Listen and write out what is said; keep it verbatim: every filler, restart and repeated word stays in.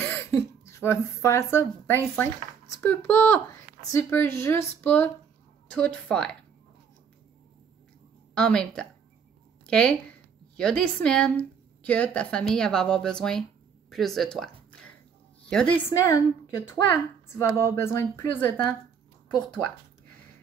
Je vais faire ça bien simple. Tu peux pas. Tu peux juste pas tout faire en même temps. OK? Il y a des semaines que ta famille va avoir besoin plus de toi. Il y a des semaines que toi, tu vas avoir besoin de plus de temps pour toi.